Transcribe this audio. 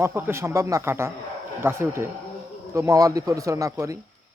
আমার পক্ষে সম্ভব না কাটা গাছে উঠে, তো মোবাইল দিয়ে পরিচালনা করি।